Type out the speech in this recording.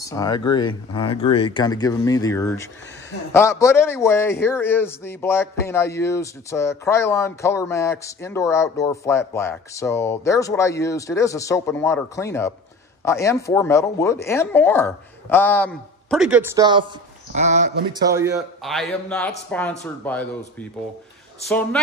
I agree. I agree. Kind of giving me the urge. But anyway, here is the black paint I used. It's a Krylon COLORmaxx Indoor Outdoor Flat Black. So there's what I used. It is a soap and water cleanup and for metal, wood, and more. Pretty good stuff. Let me tell you, I am not sponsored by those people. So now.